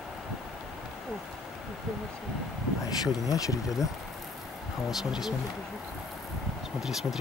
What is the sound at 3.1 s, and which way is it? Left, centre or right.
Speech, left.